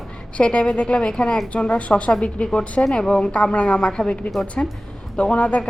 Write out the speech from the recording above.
সেই টাইমে দেখলাম এখানে একজনরা শশা বিক্রি করছেন এবং কামরাঙা মাখা বিক্রি করছেন। তো ওনাদের।